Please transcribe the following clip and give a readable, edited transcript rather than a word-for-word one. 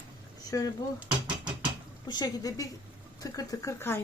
Şöyle bu şekilde bir tıkır tıkır kaynıyor.